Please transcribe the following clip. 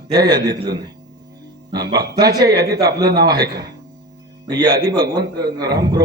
त्या यादीतलं नाही. भक्ताच्या यादीत आपलं नाव आहे का? यादी भगवंत रामप्रभू.